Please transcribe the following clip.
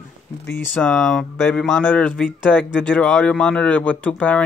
These baby monitors, VTech digital audio monitor with 2 power.